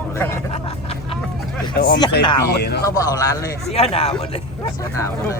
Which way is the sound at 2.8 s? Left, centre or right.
Centre.